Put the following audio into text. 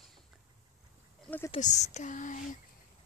Look at the sky.